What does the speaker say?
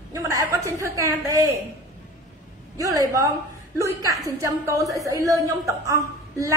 ខ្ញុំមិនដែលឲ្យគាត់ចេញធ្វើការទេយល់ទេបងលុយកាក់ចិញ្ចឹមកូនស្អីស្អីលើខ្ញុំទាំងអស់។